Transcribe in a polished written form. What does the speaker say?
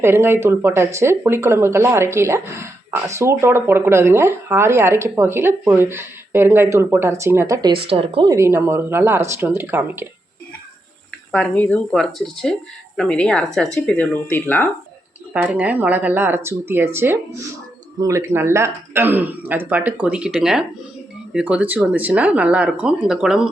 பெருங்காயத்தூள் போட்டாச்சு. புளிக்குழம்புக்கெல்லாம் அரைக்கையில் சூட்டோடு போடக்கூடாதுங்க. ஆறி அரைக்க போகையில் பெருங்காயத்தூள் போட்டு அரைச்சிங்கன்னா தான் டேஸ்ட்டாக இருக்கும். இதையும் நம்ம ஒரு நல்லா அரைச்சிட்டு வந்துட்டு காமிக்கிறேன். பாருங்கள், இதுவும் குறைச்சிருச்சு. நம்ம இதையும் அரைச்சாச்சு. இப்போ இதில் ஊற்றிடலாம். பாருங்கள், மிளகெல்லாம் அரைச்சி ஊற்றியாச்சு. உங்களுக்கு நல்லா அது பாட்டு கொதிக்கட்டுங்க. இது கொதிச்சு வந்துச்சுன்னா நல்லாயிருக்கும் இந்த குழம்பு.